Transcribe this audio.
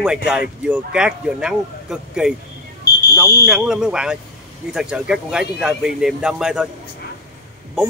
Ngoài trời vừa cát vừa nắng, cực kỳ nóng nắng lắm các bạn ơi. Nhưng thật sự các cô gái chúng ta vì niềm đam mê thôi.